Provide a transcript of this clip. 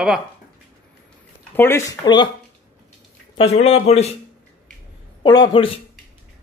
봐봐. 폴리시 올라가. 다시 올라가 폴리시. 올라가 폴리시.